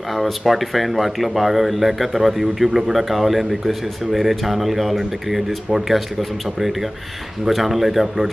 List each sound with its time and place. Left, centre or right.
0.5 s a man's voice: centre
7.4 s speech: centre